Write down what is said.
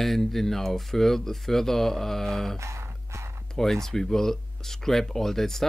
And in our further points we will scrap all that stuff.